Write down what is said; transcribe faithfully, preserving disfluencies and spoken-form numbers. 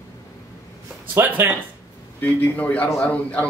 Sweatpants. Do you, do you know? I don't. I don't. I don't.